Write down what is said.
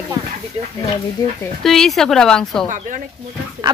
হ্যাঁ, ভিডিওতে। তুই ইচ্ছা করে ভাঙছো। অনেক মোটা।